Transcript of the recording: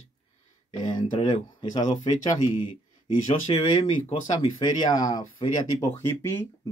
En Trelew, esas dos fechas y yo llevé mis cosas, mi feria, feria tipo hippie.